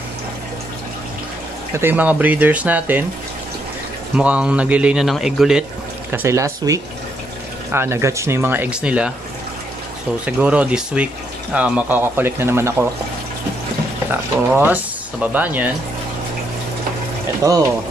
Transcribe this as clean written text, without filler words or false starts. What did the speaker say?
Ito yung mga breeders natin. Mukhang naglilay na ng egg ulit. Kasi last week, nag-hatch na yung mga eggs nila. So siguro this week, makakakolect na naman ako. Tapos, sa baba niyan, ito.